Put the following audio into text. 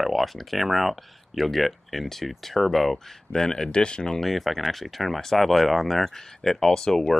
By washing the camera out, you'll get into turbo. Then additionally, if I can actually turn my sidelight on there, it also works.